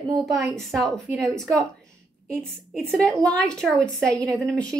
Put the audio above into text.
More by itself. You know, it's a bit lighter, I would say, you know, than a Moschino.